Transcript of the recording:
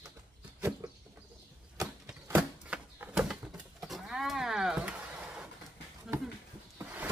Wow.